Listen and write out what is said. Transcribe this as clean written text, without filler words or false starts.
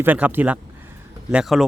แฟนคลับที่รักและเคารพ